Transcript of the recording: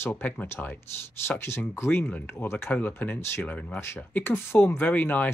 Or pegmatites, such as in Greenland or the Kola Peninsula in Russia. It can form very nice